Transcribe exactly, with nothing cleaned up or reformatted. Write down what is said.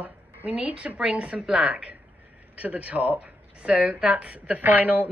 We need to bring some black to the top. So that's the final.